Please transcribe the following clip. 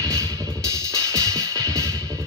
(no speech)